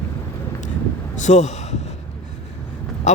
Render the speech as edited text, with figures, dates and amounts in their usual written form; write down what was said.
So.